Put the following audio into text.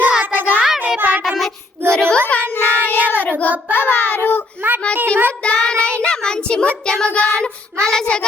అతగాడే పాఠమే. గురువు కన్నా ఎవరు గొప్పవారు? మట్టి ముద్దానైన మంచి ముత్యముగాను మలచగ.